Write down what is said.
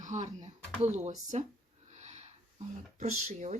Гарне волосся, прошивочка.